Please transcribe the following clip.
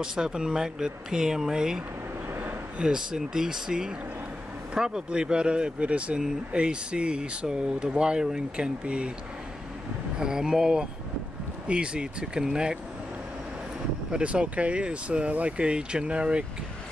7 Magnet PMA is in DC. Probably better if it is in AC, so the wiring can be more easy to connect. But it's okay, it's like a generic.